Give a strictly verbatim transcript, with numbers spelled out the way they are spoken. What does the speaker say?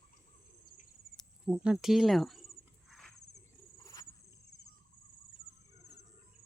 หกนาทีแล้ว